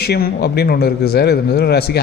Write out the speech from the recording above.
விஷயம் அப்படின்னு ஒன்று இருக்குது சார். இது மிதுன ராசிக்கு.